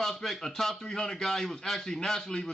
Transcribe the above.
Prospect, a top 300 guy. He was actually nationally